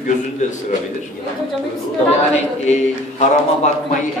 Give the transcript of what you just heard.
Gözünü de ısırabilir. Evet hocam, hepsini Yani harama bakmayı.